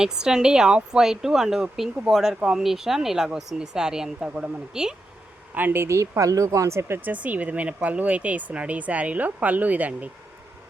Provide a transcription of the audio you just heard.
Next అండి, off white and pink border combination ఇలాగ వస్తుంది శారీ అంతా కూడా మనకి. అండ్ ఇది పళ్ళు కాన్సెప్ట్ వచ్చేసి ఈ విధమైన పళ్ళు అయితే ఇస్తున్నాడు ఈ శారీలో. పళ్ళు ఇదండి.